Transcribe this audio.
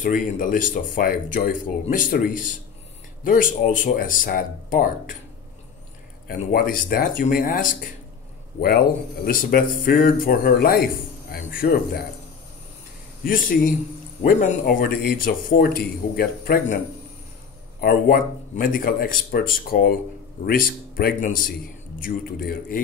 In the list of 5 joyful mysteries, there's also a sad part. And what is that, you may ask? Well, Elizabeth feared for her life, I'm sure of that. You see, women over the age of 40 who get pregnant are what medical experts call risk pregnancy due to their age.